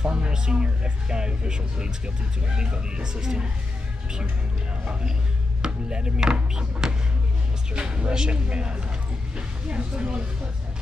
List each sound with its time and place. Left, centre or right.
0.0 s music: right
0.3 s speech: right
5.6 s speech: right